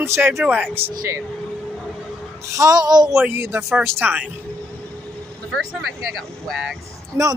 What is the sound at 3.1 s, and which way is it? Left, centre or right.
Speech, right.